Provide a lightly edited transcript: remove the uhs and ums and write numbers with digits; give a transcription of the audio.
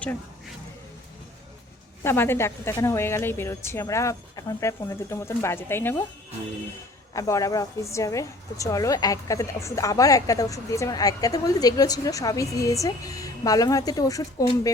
তো আমাদের ডাক্তার দেখানো হয়ে গেলেই বেরোচ্ছি আমরা। এখন প্রায় 1:45 মতন বাজে, তাই না গো? আর বর আবার অফিস যাবে। তো চলো, এক কাতে ওষুধ, আবার এক কাতে ওষুধ দিয়েছে। মানে এক কাতে বলতে যেগুলো ছিল সবই দিয়েছে। ভাবলাম হয়তো একটু ওষুধ কমবে।